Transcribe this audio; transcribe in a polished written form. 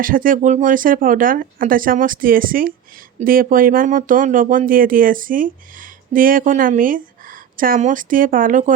সাথে গোলমরিচের পাউডার আধা চামচ দিয়েছি। দিয়ে পরিমাণ মতো লবণ দিয়ে দিয়েছি। দিয়ে এখন আমি চামচ দিয়ে ভালো করে।